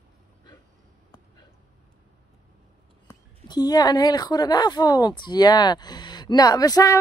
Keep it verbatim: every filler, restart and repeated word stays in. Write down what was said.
Ja, een hele goede avond. Ja. Nou, we zijn.